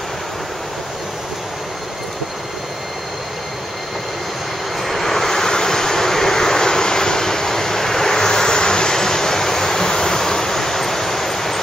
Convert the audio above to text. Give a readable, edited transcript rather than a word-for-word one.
(no speech)